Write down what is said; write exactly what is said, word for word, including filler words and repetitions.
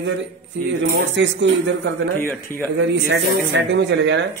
इधर रिमोट से इसको इधर कर देना। ठीक है, ठीक है। इधर ये सेटिंग में सेटिंग में चले जाना है।